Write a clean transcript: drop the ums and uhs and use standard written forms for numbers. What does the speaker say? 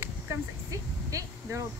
Comme ça ici. Et de l'autre.